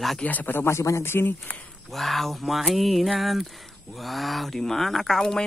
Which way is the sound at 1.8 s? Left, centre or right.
Centre.